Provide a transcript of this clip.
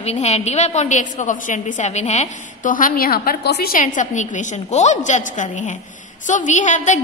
है, dy upon dx का coefficient भी 7 है, तो हम यहाँ पर कोफिशिएंट से अपनी इक्वेशन को जज कर रहे हैं। So we have the